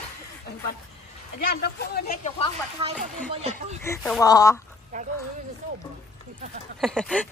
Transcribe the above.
บัดย่านต้องผู้อื่นเฮ็ดเจ้าของบัดไทยเขาดูบ่อยาก บ่